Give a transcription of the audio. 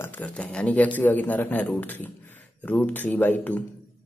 बात करते हैं, यानी कि एक्स का कितना रखना है, √3, √3 by 2।